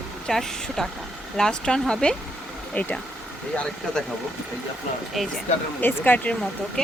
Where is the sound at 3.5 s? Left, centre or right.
Centre.